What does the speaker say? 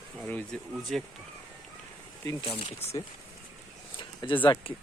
আর ওই যে একটা, তিনটা আম টিকছে। আচ্ছা যাক।